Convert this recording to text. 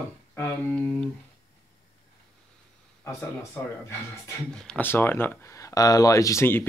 I said no, sorry, I don't understand. That's alright. No, like, do you think you'd